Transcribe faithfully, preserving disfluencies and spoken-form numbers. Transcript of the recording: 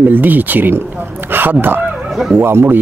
Maldihi jirin hadda waa.